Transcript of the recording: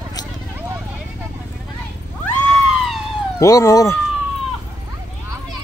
ಹೋಗಮ್ಮ ಹೋಗಮ್ಮ.